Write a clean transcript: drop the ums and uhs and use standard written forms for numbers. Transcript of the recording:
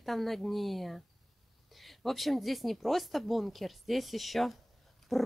Там на дне. В общем, здесь не просто бункер, здесь еще.